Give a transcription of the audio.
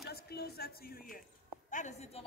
Just closer to you here. That is it.